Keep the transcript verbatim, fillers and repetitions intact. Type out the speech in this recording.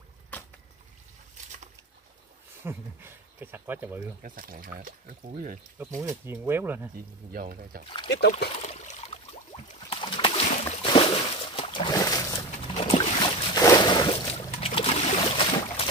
Cái sặc quá trời bự luôn. Cái sặc này hả? Ướp muối rồi. Ướp muối là chiên quéo lên ha. Chiên giòn ra chọc. Tiếp tục.